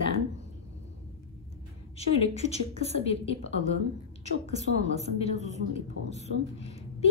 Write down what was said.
Şöyle küçük kısa bir ip alın. Çok kısa olmasın, biraz uzun ip olsun.